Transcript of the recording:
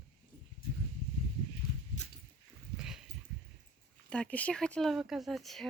Так, і ще хотіла показати.